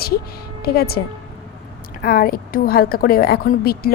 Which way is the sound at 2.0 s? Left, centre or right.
Left.